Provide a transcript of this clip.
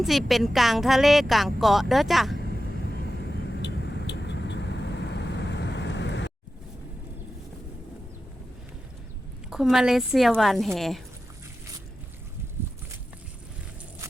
สิเป็นกลางทะเลกลางเกาะเด้อจ้ะ คนมาเลเซียหว่านแห